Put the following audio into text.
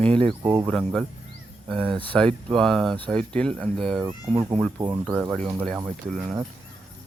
மேலே கோபுரங்கள், சைட்டில் அந்த குமிழ் குமிழ் போன்ற வடிவங்களை அமைத்துள்ளனர்.